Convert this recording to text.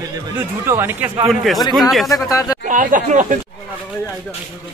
लु झुटो भने केस। कुन केस? कुन केस?